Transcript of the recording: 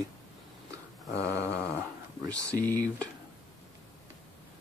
Received.